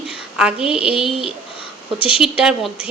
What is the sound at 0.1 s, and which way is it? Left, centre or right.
A woman's voice, centre.